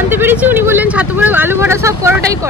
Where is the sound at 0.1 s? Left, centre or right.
Centre.